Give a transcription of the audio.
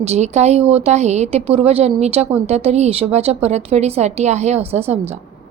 जे काही होत आहे ते पूर्वजन्मीच्या कोणत्यातरी हिशोबाच्या परतफेडीसाठी आहे असं समजा.